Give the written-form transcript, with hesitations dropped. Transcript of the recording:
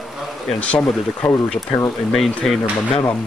And some of the decoders apparently maintain their momentum.